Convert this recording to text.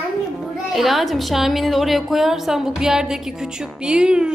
Anne buraya. Ela'cığım, Şermin'i de oraya koyarsan bu yerdeki küçük bir